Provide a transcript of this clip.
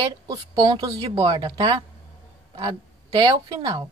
Os pontos de borda, tá? Até o final.